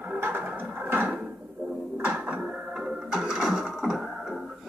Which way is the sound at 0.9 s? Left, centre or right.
Right.